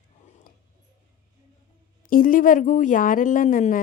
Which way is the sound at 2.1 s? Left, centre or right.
Left.